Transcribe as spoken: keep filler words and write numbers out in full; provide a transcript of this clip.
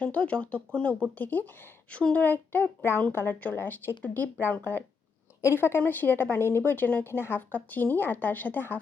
যতক্ষণ না উপর থেকে সুন্দর একটা ব্রাউন কালার চলে আসছে, একটু deep brown colour. এরই ফাঁকে আমরা শিরাটা বানিয়ে নেব। এর জন্য এখানে হাফ কাপ চিনি আর তার সাথে হাফ।